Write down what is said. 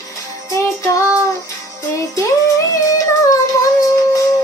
একা একেলা মন।